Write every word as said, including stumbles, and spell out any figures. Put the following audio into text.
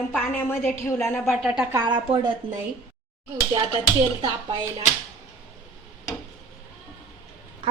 पाण्यामध्ये ठेवला ना बटाटा काळा पडत नाही. ठेवते आता तेल तापायला.